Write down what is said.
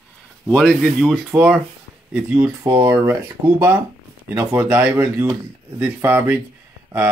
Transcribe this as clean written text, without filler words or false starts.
What is it used for? It's used for scuba, you know, for divers use this fabric.